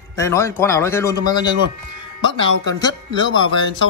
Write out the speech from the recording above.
Đây nói có nào nói thế luôn cho mấy anh nhanh luôn. Bác nào cần thiết nếu mà về sau.